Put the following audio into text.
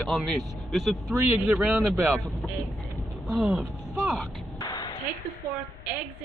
On this. There's a 3 exit roundabout. Exit. Oh, fuck. Take the fourth exit.